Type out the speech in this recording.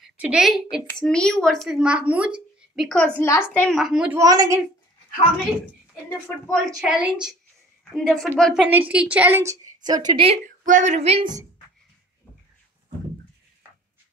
Today it's me versus Mahmoud because last time Mahmoud won against Hamid in the football challenge, in the football penalty challenge. So today whoever wins.